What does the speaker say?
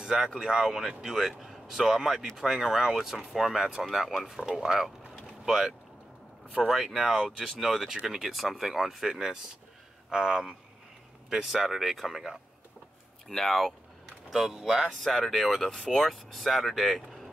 Exactly how I want to do it. So I might be playing around with some formats on that one for a while. But for right now, just know that you're going to get something on fitness this Saturday coming up. Now, the last Saturday, or the fourth Saturday